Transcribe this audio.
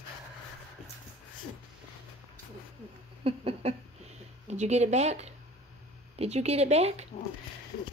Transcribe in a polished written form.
Did you get it back? Did you get it back?